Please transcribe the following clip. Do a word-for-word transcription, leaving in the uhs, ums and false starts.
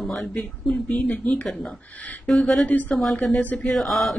बिल्कुल भी नहीं करना, क्योंकि गलत इस्तेमाल करने से फिर।